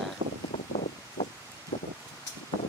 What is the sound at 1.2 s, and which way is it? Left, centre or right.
Rustling leaves, left.